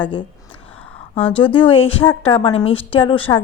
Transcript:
লাগে। যদিও এই শাকটা মানে মিষ্টি আলুর শাক।